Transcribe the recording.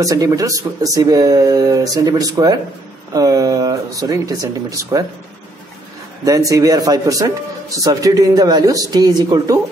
Centimeter square, sorry, it is centimeter square. Then CBR 5%. So substituting the values, T is equal to